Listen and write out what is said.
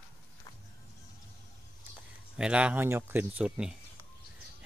เวลาเรายกขึ้นสุดนี่